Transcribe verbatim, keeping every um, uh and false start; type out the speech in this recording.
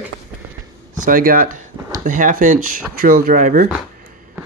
So I got the half inch drill driver.